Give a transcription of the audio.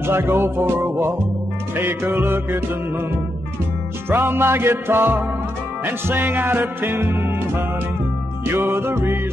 I go for a walk, take a look at the moon, strum my guitar and sing out a tune, honey. You're the reason.